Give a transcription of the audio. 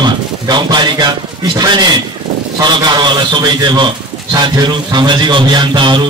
गाउँपालिका, स्थानीय सरकारवाला सबै साथीहरू, सामाजिक अभियन्ताहरू।